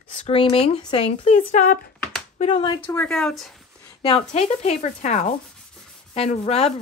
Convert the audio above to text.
screaming, saying, please stop. We don't like to work out. Now take a paper towel and rub